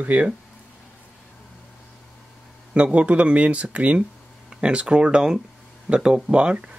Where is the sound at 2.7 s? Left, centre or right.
Right.